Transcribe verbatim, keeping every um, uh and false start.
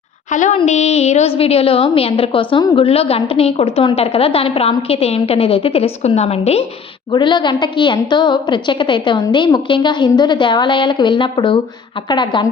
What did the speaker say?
Hello అండి, ఈరోజు వీడియోలో మీ అందరి కోసం గుడిలో గంటని కొడుతూ ఉంటారు కదా, దాని ప్రాముఖ్యత ఏమిటనేది అయితే తెలుసుకుందామండి. గుడిలో గంటకి ఎంతో ప్రత్యేకత అయితే ఉంది. ముఖ్యంగా హిందువుల దేవాలయాలకు వెళ్ళినప్పుడు అక్కడ గంట.